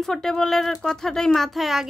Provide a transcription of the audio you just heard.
কমফোর্টেবলের কথাটাই মাথায় আগে।